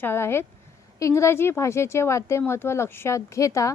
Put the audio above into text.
शाळा आहेत. इंग्रजी भाषेचे वाढते महत्त्व लक्षात घेता.